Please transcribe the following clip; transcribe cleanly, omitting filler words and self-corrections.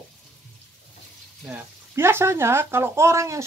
Nah, biasanya kalau orang yang